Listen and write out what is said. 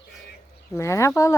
Merhabalar.